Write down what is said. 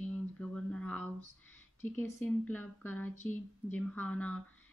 Governor house, ठीक है, Sindh club, Karachi Gymkhana.